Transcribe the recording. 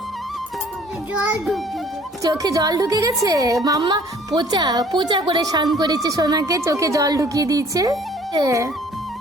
চোখে জল ঢুকে গেছে। মাম্মা পোচা পোচা করে স্নান করেছে সোনাকে, চোখে জল ঢুকিয়ে দিয়েছে।